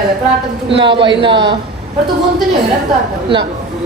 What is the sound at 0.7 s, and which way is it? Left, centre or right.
Speech, centre.